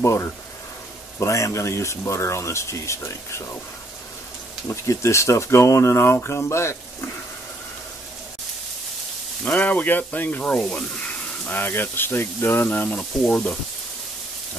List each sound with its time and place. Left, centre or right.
0.0 s speech: left
4.6 s speech: left
9.4 s speech: left
11.4 s speech: left